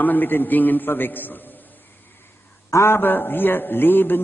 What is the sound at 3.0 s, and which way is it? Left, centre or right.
A man's voice, left.